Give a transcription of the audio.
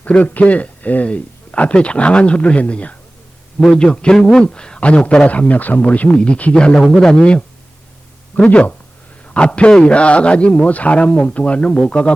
그렇게 앞에 장황한 소리를 했느냐? 뭐죠? 결국은 아뇩다라 삼먁삼보리심을 일으키게 하려고 한 것 아니에요? 그러죠? 앞에 여러 가지 뭐 사람 몸뚱아리는 못 가가.